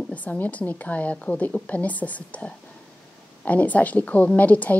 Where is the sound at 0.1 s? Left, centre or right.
Centre.